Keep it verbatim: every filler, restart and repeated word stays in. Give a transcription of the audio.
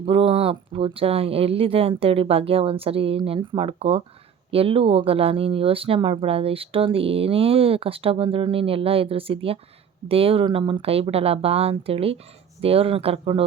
ಇಬ್ಬರು ಪೂಜಾ ಎಲ್ಲಿದೆ ಅಂತೇಳಿ ಭಾಗ್ಯ ಒಂದ್ಸರಿ ನೆನ್ಪು ಮಾಡ್ಕೊ, ಎಲ್ಲೂ ಹೋಗಲ್ಲ, ನೀನು ಯೋಚನೆ ಮಾಡಬೇಡ. ಅದು ಇಷ್ಟೊಂದು ಏನೇ ಕಷ್ಟ ಬಂದರೂ ನೀನೆಲ್ಲ ಎದುರಿಸಿದ್ಯಾ, ದೇವರು ನಮ್ಮನ್ನು ಕೈ ಬಿಡಲ್ಲ ಬಾ ಅಂಥೇಳಿ ದೇವ್ರನ್ನ ಕರ್ಕೊಂಡು.